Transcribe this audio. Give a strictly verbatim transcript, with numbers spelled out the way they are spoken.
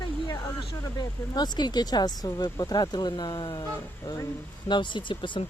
Є, але що робити? Ну, скільки часу ви потратили на, е, на всі ці писанки?